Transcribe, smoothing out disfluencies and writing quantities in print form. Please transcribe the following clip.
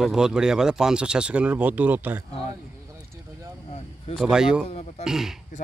बहुत बढ़िया बात है, 500-600 किलोमीटर बहुत दूर होता है। हाँ। तो भाइयों।